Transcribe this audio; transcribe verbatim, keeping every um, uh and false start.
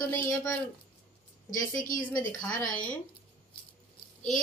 तो नहीं है, पर जैसे कि इसमें दिखा रहे हैं।